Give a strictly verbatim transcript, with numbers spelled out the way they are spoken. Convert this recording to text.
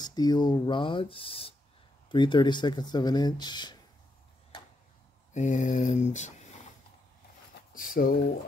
Steel rods, three thirty seconds of an inch. And so